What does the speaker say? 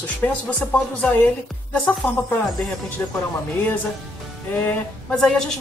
Suspenso, você pode usar ele dessa forma para, de repente, decorar uma mesa. Mas aí a gente